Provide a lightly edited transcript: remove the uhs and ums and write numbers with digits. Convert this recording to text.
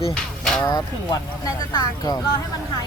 บาท ครึ่งวัน ในจะตาก ครับ รอให้มันหาย